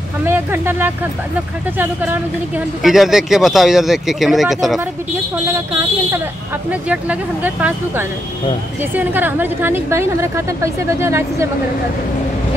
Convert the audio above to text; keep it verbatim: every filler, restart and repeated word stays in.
हमें एक घंटा लाख मतलब खाता चालू कराने में कि हम इधर देख के बताओ, इधर देख के कैमरे की तरफ। हमारे B D S phone लगा कहाँ से तब अपने जेट लगे हम गए पासबुक आने। हाँ। जैसे उनका हमारे जेठानी की बहन हमारे खाता में पैसे भेजे L I C जमा करे।